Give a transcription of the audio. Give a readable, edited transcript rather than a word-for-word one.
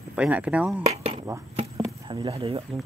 Payah nak kena. Tak apa. Alhamdulillah dah juga. Jom.